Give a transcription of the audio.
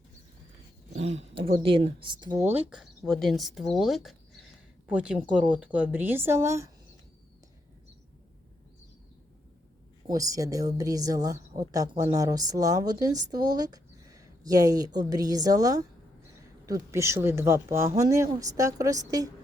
В один стволик, в один стволик, потім коротко обрізала. Ось я де обрізала, отак вона росла в один стволик. Я її обрізала. Тут пішли два пагони, ось так рости.